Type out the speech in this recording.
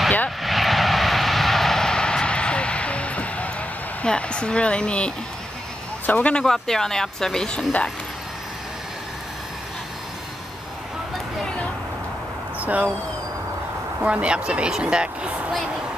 Yep. Yeah, this is really neat. So we're going to go up there on the observation deck. So we're on the observation deck.